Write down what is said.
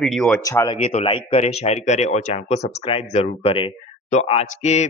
Video अच्छा लगे तो लाइक करें, शेयर करें और चैनल को सब्सक्राइब जरूर करें। तो आज के